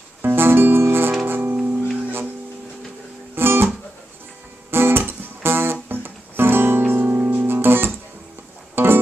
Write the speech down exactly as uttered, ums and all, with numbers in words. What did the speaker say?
(no speech)